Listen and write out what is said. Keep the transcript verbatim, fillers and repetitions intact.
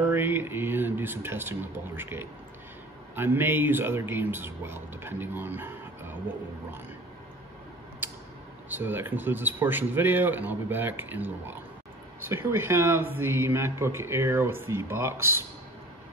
And do some testing with Baldur's Gate. I may use other games as well, depending on uh, what will run. So that concludes this portion of the video, and I'll be back in a little while. So here we have the MacBook Air with the box.